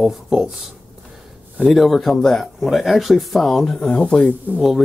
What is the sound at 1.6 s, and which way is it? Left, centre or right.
Speech, centre.